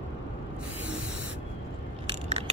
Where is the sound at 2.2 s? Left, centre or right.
Right.